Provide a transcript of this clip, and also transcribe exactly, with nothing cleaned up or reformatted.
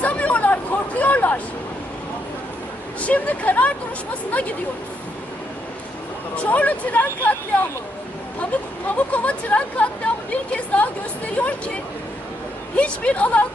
Anlatamıyorlar, korkuyorlar. Şimdi karar duruşmasına gidiyoruz. Çorlu tren katliamı, Pamuk, Pamukova tren katliamı bir kez daha gösteriyor ki hiçbir alan.